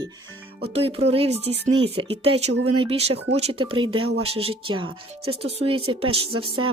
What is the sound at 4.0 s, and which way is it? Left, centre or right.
Speech, right.